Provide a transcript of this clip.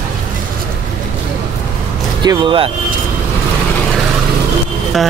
के भयो बा?